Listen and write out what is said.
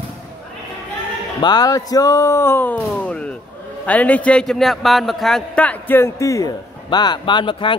បាល់ចូលហើយនេះជ័យជំនះបានមកខាងតាក់ជើងទាបាទបានមកខាង។